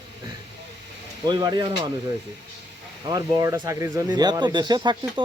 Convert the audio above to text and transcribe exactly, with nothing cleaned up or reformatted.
ওই বাড়ি আমরা মানুষ হয়েছে। আমার বড়টা চাকরির জন্য। তো দেশে থাকতে তো।